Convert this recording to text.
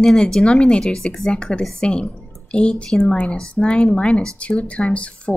And then the denominator is exactly the same. 18 minus 9 minus 2 times 4.